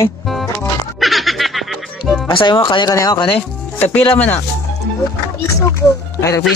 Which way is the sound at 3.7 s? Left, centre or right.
Left.